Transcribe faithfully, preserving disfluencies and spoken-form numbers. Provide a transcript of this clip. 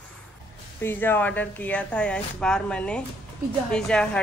Pizza order किया था या इस बार मैंने पिज़्ज़ा पिज़्ज़ा हट।